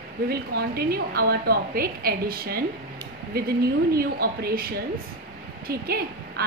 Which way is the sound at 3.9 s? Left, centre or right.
Right.